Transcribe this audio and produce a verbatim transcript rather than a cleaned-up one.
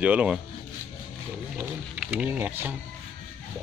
Giữa luôn hả? Tự nhiên nghẹt sao?